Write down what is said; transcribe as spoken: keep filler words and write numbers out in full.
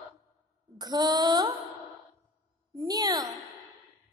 घ, न्य.